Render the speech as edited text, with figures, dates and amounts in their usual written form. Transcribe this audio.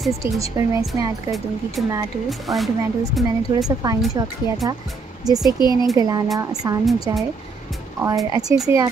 इस स्टेज पर मैं इसमें ऐड कर दूँगी टमाटोज़, और टमाटोज़ को मैंने थोड़ा सा फ़ाइन चॉप किया था जिससे कि इन्हें गलाना आसान हो जाए। और अच्छे से आप।